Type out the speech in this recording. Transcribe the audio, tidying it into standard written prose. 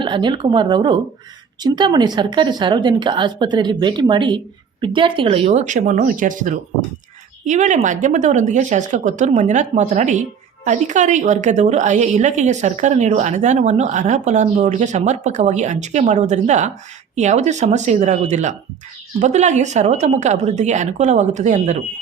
ಅನಿಲ್ ಕುಮಾರ್ ರವರು ಚಿಂತಾಮಣಿ ಸರ್ಕಾರಿ ಸಾರ್ವಜನಿಕ ಆಸ್ಪತ್ರೆಯಲ್ಲಿ ಭೇಟಿ ಮಾಡಿ ವಿದ್ಯಾರ್ಥಿಗಳ ಯೋಗಕ್ಷೇಮವನ್ನು ವಿಚಾರಿಸಿದರು. ಈ ವೇಳೆ ಮಾಧ್ಯಮದವರೊಂದಿಗೆ ಶಾಸಕ ಕೊತ್ತೂರು ಮಂಜುನಾಥ್ ಮಾತನಾಡಿ, ಅಧಿಕಾರಿ ವರ್ಗದವರು ಆಯಾ ಇಲಾಖೆಗೆ ಸರ್ಕಾರ ನೀಡುವ ಅನುದಾನವನ್ನು ಅರ್ಹ ಫಲಾನುಭವಿಗಳಿಗೆ ಸಮರ್ಪಕವಾಗಿ ಹಂಚಿಕೆ ಮಾಡುವುದರಿಂದ ಯಾವುದೇ ಸಮಸ್ಯೆ ಎದುರಾಗುವುದಿಲ್ಲ. ಬದಲಾಗಿ ಸರ್ವತೋಮುಖ ಅಭಿವೃದ್ಧಿಗೆ ಅನುಕೂಲವಾಗುತ್ತದೆ ಎಂದರು.